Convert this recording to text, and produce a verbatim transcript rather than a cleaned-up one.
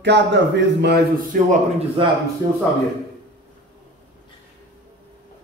cada vez mais o seu aprendizado, o seu saber.